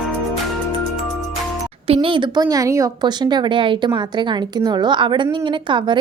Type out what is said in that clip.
പിന്നെ ഇതിപ്പോൾ ഞാൻ യോക്ക് പോർഷന്റെ അവിടെ ആയിട്ട് മാത്രമേ കാണിക്കുന്നുള്ളൂ. അവിടെ നിന്ന് ഇങ്ങനെ കവർ